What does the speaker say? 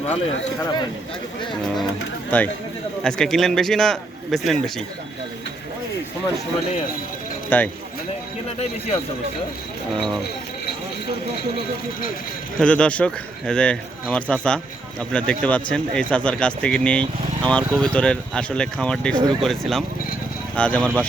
ভালোই আছে, খারাপ হয়নি। ও, তাই আজকে কিনলেন বেশি না বেচলেন বেশি? ওই সমান সমানেই আছে। তাই? মানে কেনাটাই বেশি আছে অবশ্য। ও। এই যে দর্শক, এই যে আমার চাচা আপনারা দেখতে পাচ্ছেন, এই চাচার কাছ থেকে নিয়েই আমার কবুতরের আসলে খামারটি শুরু করেছিলাম। আজ আমার বাসা।